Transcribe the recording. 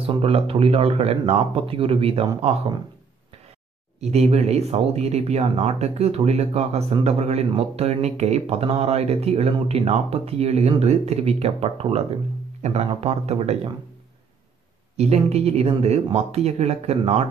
சென்றுள்ள தொழிலாளர்களின் 41% ஆகும். இதேவேளை சவுதி அரேபியா நாட்டுக்கு தொழிலுக்காக சென்றவர்களின் மொத்த எண்ணிக்கை 16,747 என்று தெரிவிக்கப்பட்டுள்ளது என்று நாங்கள் பார்த்த விடயம். இலங்கையில் இருந்து மத்திய கிழக்கு நாடு.